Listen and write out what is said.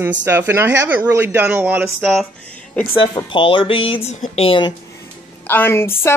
And stuff. And I haven't really done a lot of stuff except for Polarbeads, and I'm